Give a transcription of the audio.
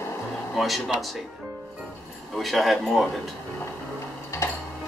No, I should not say that. I wish I had more of it.